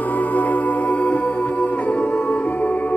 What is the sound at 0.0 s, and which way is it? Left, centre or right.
Music, left.